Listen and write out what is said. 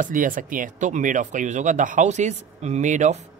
ली जा सकती हैं, तो मेड ऑफ का यूज़ होगा। The house is made of।